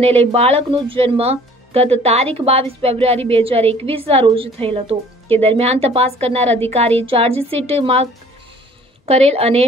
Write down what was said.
લઈ બાળકનો જન્મ ગત તારીખ 22 ફેબ્રુઆરી 2021ના રોજ થયેલ હતો કે દરમિયાન તપાસ કરનાર અધિકારી ચાર્જશીટમાં કરેલ અને.